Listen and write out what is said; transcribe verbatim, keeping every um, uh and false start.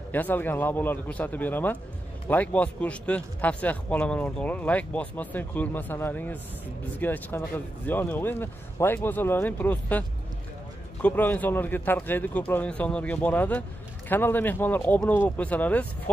Yasalgan labolarni ko'rsatib beraman. Like bosib ko'rishni tavsiya qilib qolaman, o'rtoqlar. Like bosmasdan ko'rmasalaringiz bizga hech qanaqa ziyon yo'q. Endi like bossalaring просто ko'proq insonlarga tarqaydi, ko'proq insonlarga boradi. Kanalda mehmonlar obuna bo'lib qo'ysalaringiz.